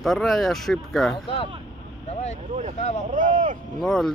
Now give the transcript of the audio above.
Вторая ошибка. 0.